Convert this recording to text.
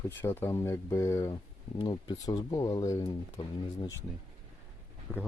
Хоча там якби, ну, підсос був, але він там незначний.